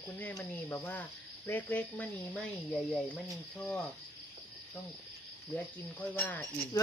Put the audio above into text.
คุณแม่มณีแบบว่า เล็กๆมณีไม่ใหญ่ๆมณีชอบ ต้องเหลือกินค่อยว่าอีก